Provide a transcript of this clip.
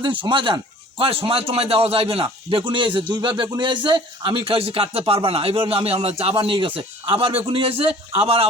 দিন সময় দেন, কয় সময় টময় দেওয়া যাইবে না। বেকুনি এসে দুইবার বেকুনি এসে আমি কইছি কাটতে পারবা না। এবার আমরা আবার নিয়ে গেছে, আবার বেকুনি এসে আবার।